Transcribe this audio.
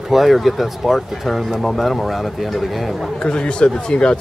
Play or get that spark to turn the momentum around at the end of the game. Because as you said, the team got